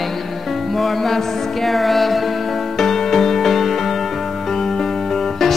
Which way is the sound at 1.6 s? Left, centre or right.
Centre.